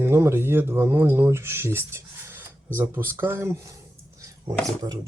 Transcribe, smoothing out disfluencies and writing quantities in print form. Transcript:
Номер є 2006. Запускаємо. Ось, заберу.